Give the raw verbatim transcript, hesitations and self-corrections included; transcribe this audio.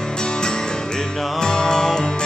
That lived on.